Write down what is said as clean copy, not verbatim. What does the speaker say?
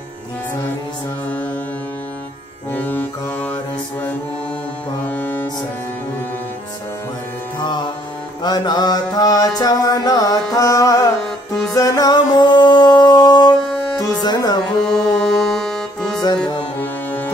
नि सा रे सा. ओंकार स्वरूपा सद्गुरु समर्था, अनाथाच्या नाथा तुझ नमो, तुझ नमो, तुझ नमो.